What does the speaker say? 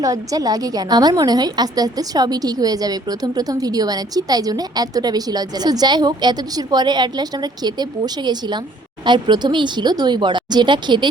লজ্জা লাগে কেন? আমার মনে হয় আস্তে আস্তে সবই ঠিক হয়ে যাবে। প্রথম প্রথম ভিডিও বানাচ্ছি, তাই জন্য এতটা বেশি লজ্জা লাগে। যাই হোক, এত কিছুর পরে অ্যাট লাস্ট আমরা খেতে বসে গেছিলাম। আর প্রথমেই ছিল দই বড়া, যেটা খেতে